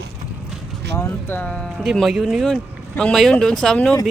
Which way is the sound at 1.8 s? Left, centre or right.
Centre.